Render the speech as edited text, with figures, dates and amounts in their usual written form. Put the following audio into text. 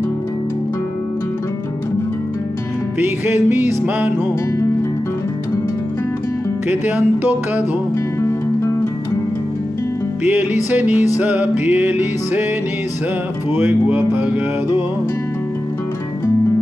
Fingen mis manos que te han tocado, piel y ceniza, piel y ceniza, fuego apagado.